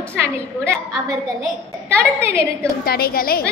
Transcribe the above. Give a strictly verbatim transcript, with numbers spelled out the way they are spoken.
நூற்றாண்டில் கூட அவர்களை தடுத்து நிறுத்தும் தடைகளை.